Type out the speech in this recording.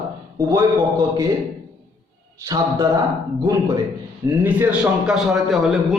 উভয় পক্ষকে 7 দ্বারা গুণ করে নিচের সংখ্যা সরাতে হলে গুণ।